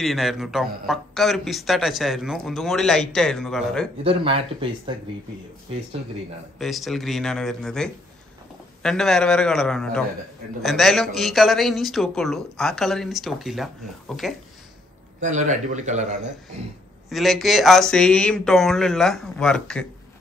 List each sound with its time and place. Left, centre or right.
0.0 s a man's voice: centre
4.0 s speech: centre
6.6 s a man's voice: centre
15.2 s a man's voice: right
17.1 s a man's voice: centre